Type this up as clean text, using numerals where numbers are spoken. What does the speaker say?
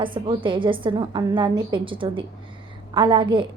పసుపు తేజస్సును, అందాన్ని పెంచుతుంది. అలాగే.